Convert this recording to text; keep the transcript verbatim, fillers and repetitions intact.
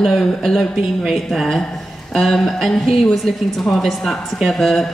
Low, a low bean rate there. Um, and he was looking to harvest that together.